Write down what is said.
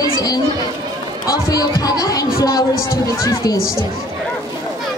And offer your khaga and flowers to the chief guest.